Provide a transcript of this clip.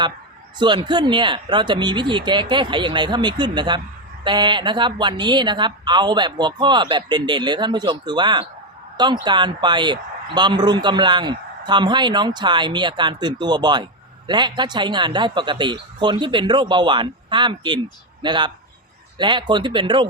ส่วนขึ้นเนี่ยเราจะมีวิธีแก้ไขอย่างไรถ้าไม่ขึ้นนะครับ แต่นะครับวันนี้นะครับเอาแบบหัวข้อแบบเด่นๆเลยท่านผู้ชมคือว่า ต้องการไปบำรุงกำลังทำให้น้องชายมีอาการตื่นตัวบ่อย และก็ใช้งานได้ปกติ คนที่เป็นโรคเบาหวานห้ามกินนะครับ และคนที่เป็นโรค